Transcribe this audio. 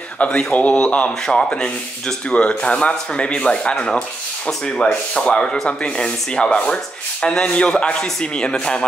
Of the whole shop, and then just do a time lapse for maybe like, I don't know, we'll see, like a couple hours or something and see how that works. And then you'll actually see me in the time lapse.